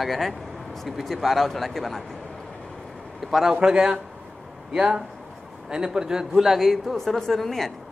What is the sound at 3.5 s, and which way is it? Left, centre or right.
A man's voice, centre.